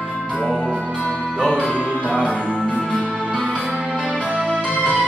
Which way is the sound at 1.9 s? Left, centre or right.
Left.